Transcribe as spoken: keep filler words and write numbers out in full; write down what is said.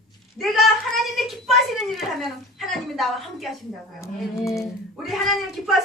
내가 하나님이 기뻐하시는 일을 하면 하나님이 나와 함께 하신다고요. 우리 하나님 기뻐하시는.